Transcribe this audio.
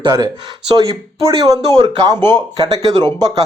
So இப்படி வந்து ஒரு காம்போ கிடைக்கிறது ரொம்ப.